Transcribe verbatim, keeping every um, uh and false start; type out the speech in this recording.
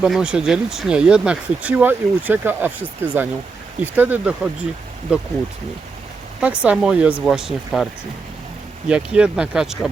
Będą się dzielić? Nie. Jedna chwyciła i ucieka, a wszystkie za nią. I wtedy dochodzi do kłótni. Tak samo jest właśnie w partii. Jak jedna kaczka